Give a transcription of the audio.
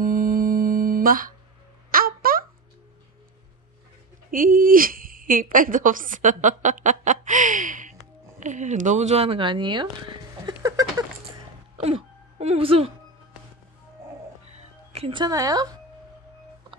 엄마, 아빠? 이빨도 없어. 너무 좋아하는 거 아니에요? 어머, 어머 무서워. 괜찮아요?